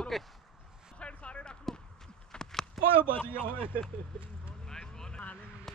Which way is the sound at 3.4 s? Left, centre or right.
Right.